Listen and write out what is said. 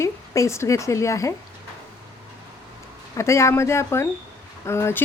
Paste घेतलेली आहे. आता यामध्ये आपण.